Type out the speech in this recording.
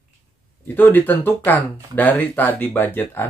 Itu ditentukan dari tadi budget.